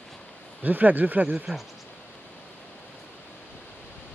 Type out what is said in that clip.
The flag, the flag, the flag.